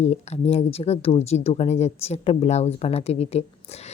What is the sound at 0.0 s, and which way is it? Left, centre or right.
A woman's voice, left.